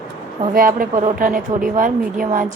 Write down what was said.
હવે આપણે પરોઠાને થોડીવાર મીડિયમ આંચે.